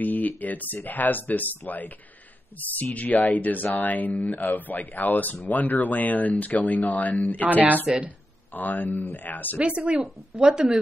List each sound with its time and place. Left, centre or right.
0.0 s speech: left
7.4 s speech: right
8.5 s speech: left
9.6 s speech: right
10.5 s a woman's voice: right